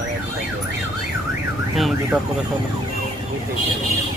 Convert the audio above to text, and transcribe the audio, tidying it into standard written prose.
জুতা পরে চলো।